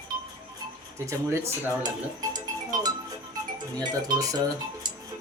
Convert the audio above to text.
त्याच्यामुळेच राहावं लागलं. हो. आणि आता थोडंसं.